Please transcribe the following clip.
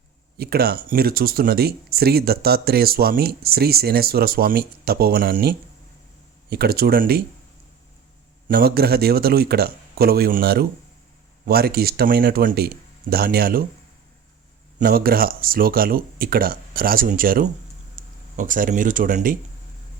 ఇక్కడ మీరు చూస్తున్నది శ్రీ దత్తాత్రేయ స్వామి, శ్రీ శనేశ్వర స్వామి తపోవనాన్ని. ఇక్కడ చూడండి, నవగ్రహ దేవతలు ఇక్కడ కొలువై ఉన్నారు. వారికి ఇష్టమైనటువంటి ధాన్యాలు, నవగ్రహ శ్లోకాలు ఇక్కడ రాసి ఉంచారు. ఒకసారి మీరు చూడండి.